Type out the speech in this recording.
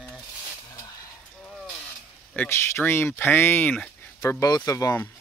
Extreme pain for both of them.